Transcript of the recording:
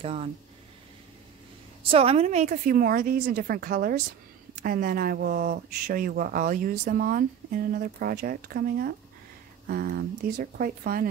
Gone. So I'm going to make a few more of these in different colors, and then I will show you what I'll use them on in another project coming up. These are quite fun.